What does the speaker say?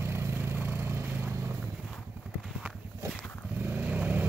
(no speech)